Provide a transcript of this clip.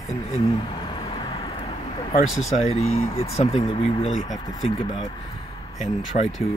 In our society, it's something that we really have to think about and try to